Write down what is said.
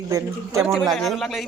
দেখবেন কেমন লাগে। লাগলে।